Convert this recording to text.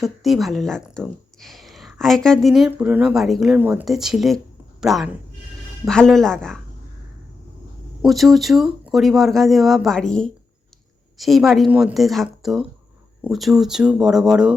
সত্যিই ভালো লাগতো। আগেকার দিনের পুরনো বাড়িগুলোর মধ্যে ছিল প্রাণ, ভালো লাগা। উঁচু উঁচু কড়িবর্গা দেওয়া বাড়ি, সেই বাড়ির মধ্যে থাকতো উঁচু উঁচু বড় বড়।